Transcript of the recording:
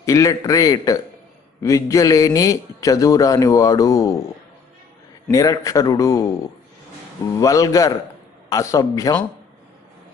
Illiterate విద్య లేని, చదువురానివాడు, నిరక్షరుడు. Vulgar అసభ్యం.